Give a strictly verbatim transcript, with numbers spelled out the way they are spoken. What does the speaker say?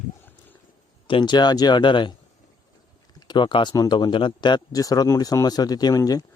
त्यांच्या जे अडर आहे किंवा कास म्हणतो आपण त्याला, त्यात जी सर्वात मोठी समस्या होती ती म्हणजे.